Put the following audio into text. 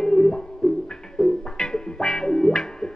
(no speech)